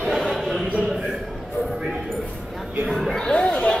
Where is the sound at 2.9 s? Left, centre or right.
Centre.